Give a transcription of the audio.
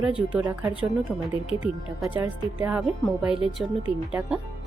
জুতো রাখার জন্য তোমাদেরকে 3 টাকা চার্জ দিতে হবে, মোবাইলের জন্য 3 টাকা।